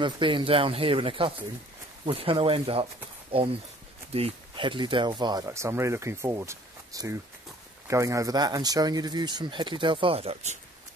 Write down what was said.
Of being down here in a cutting, we're going to end up on the Headley Dale Viaduct. So I'm really looking forward to going over that and showing you the views from Headley Dale Viaduct.